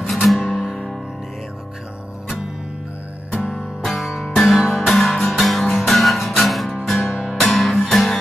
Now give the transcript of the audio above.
Never come back.